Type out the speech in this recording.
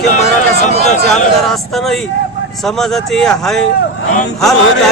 मराठा समाजाचे आमदार असतानाही समाजाचे हाल होत आहे.